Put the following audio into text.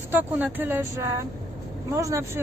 W toku na tyle, że można przyjąć.